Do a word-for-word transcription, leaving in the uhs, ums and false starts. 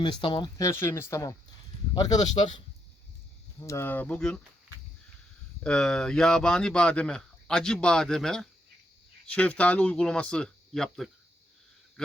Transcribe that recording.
Tamam. Her şeyimiz tamam. Arkadaşlar, bugün yabani bademe, acı bademe şeftali uygulaması yaptık.